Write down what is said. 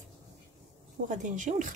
وغادي نجيو.